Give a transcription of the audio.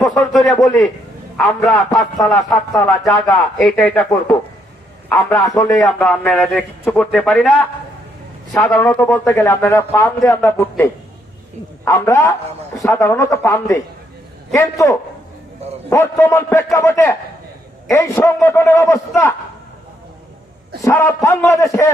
বছর ধরে বলি আমরা পাঁচতলা সাততলা জায়গা এইটা এটা করব। আমরা আসলে আপনারা কিচ্ছু করতে পারি না। সাধারণত বলতে গেলে আপনারা পান দিয়ে আমরা বুট নেই, আমরা সাধারণত পান দিই, কিন্তু বর্তমান প্রেক্ষাপটে এই সংগঠনের অবস্থা সারা বাংলাদেশের।